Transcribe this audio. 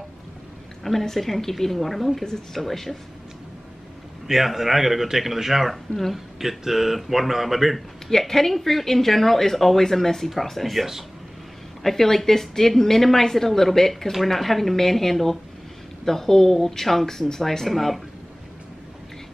I'm going to sit here and keep eating watermelon because it's delicious. Yeah, then I got to go take another shower. Get the watermelon out of my beard. Yeah, cutting fruit in general is always a messy process. Yes. I feel like this did minimize it a little bit because we're not having to manhandle the whole chunks and slice them up.